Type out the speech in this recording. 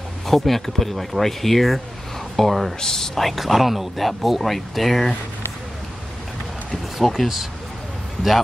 Hoping I could put it like right here, or like, I don't know, that bolt right there. Give it focus. That